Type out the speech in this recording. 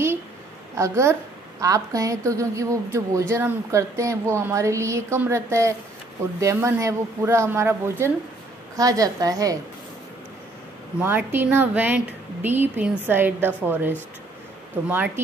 अगर आप कहें तो, क्योंकि वो जो भोजन हम करते हैं वो हमारे लिए कम रहता है और डेमन है वो पूरा हमारा भोजन खा जाता है। Martina went deep inside the forest. तो मार्टिना।